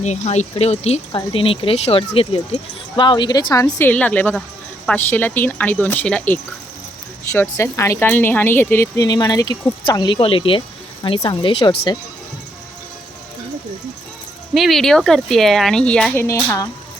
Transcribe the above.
नेहा इकडे होती काल, तिने इकडे शर्ट्स घेतली होती. वाव, इकडे छान सेल लागले बघा, 500ला तीन आणि 200ला एक शर्ट्स आहेत. आणि काल नेहाने घेतलेली, तिने म्हणाले की खूप चांगली क्वालिटी आहे आणि चांगले शर्ट्स आहेत. मी व्हिडिओ करते आहे आणि ही आहे नेहा.